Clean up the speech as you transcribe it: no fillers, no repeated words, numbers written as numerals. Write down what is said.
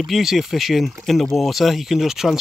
The beauty of fishing in the water, you can just transfer.